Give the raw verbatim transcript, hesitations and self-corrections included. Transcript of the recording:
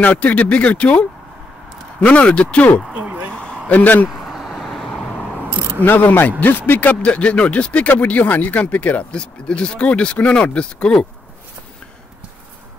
Now take the bigger tool. No, no, no, the tool. Oh, yeah. And then, never mind. Just pick up the, no, just pick up with your hand. You can pick it up. This, the screw, the screw, no, no, the screw.